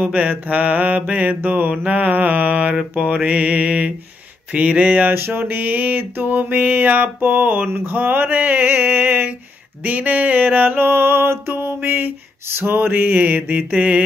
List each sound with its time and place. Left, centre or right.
0.0 s mantra: right
5.1 s mantra: right
12.4 s a sound: right
13.7 s mantra: right